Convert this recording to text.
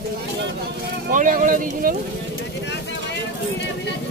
କଅଁଳିଆ କଅଁଳିଆ ଦେଇଛୁ।